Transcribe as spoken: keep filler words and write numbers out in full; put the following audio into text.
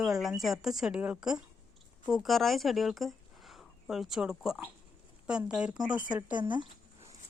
വെള്ളം ചേർത്ത് ചെടികൾക്ക്, പൂക്കാറായ ചെടികൾക്ക് ഒഴിച്ചു കൊടുക്കുക. അപ്പോൾ എന്തായിരിക്കും റിസൾട്ട് എന്ന്.